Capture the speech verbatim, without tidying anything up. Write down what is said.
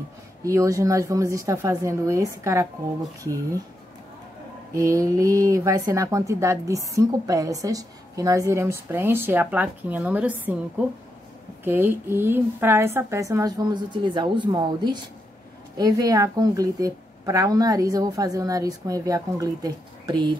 E hoje nós vamos estar fazendo esse caracol aqui. Ele vai ser na quantidade de cinco peças, que nós iremos preencher a plaquinha número cinco, ok? E para essa peça nós vamos utilizar os moldes E V A com glitter para o nariz. Eu vou fazer o nariz com E V A com glitter preto.